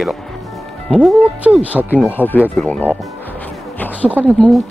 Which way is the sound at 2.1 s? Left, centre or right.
Left.